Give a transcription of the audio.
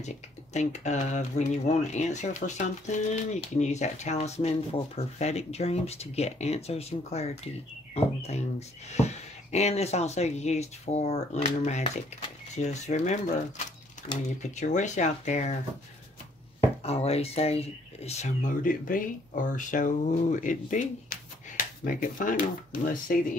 Think of when you want to answer for something, you can use that talisman for prophetic dreams to get answers and clarity on things. And it's also used for lunar magic. Just remember, when you put your wish out there, always say, so mote it be, or so it be. Make it final. Let's see the